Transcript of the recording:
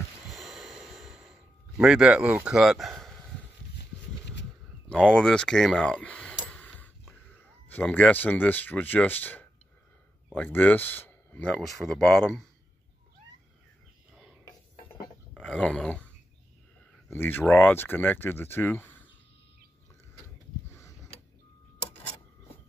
Made that little cut. And all of this came out. So I'm guessing this was just like this, and that was for the bottom. I don't know. And these rods connected the two.